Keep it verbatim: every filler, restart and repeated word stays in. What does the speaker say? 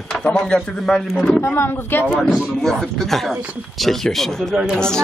Tamam getirdim ben limonu. Tamam kız getir. Çekiyor şu an.